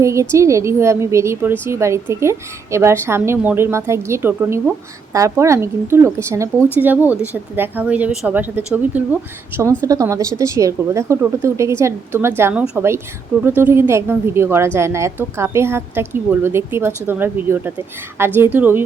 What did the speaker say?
হয়ে গেছি, রেডি হয়ে আমি বেরিয়ে পড়েছি বাড়ি থেকে। এবার সামনে মোড়ের মাথায় গিয়ে টোটো নিব, তারপর আমি কিন্তু লোকেশানে পৌঁছে যাব, ওদের সাথে দেখা হয়ে যাবে, সবার সাথে ছবি তুলবো, সমস্তটা তোমাদের সাথে শেয়ার করবো। দেখো টোটোতে উঠে গেছি, আর তোমরা জানো সবাই টোটোতে উঠে কিন্তু একদম ভিডিও করা যায় না, এত কাঁপে হাতটা কি বলবো, দেখতেই পাচ্ছ তোমরা ভিডিওটাতে। আর যেহেতু রবিবার।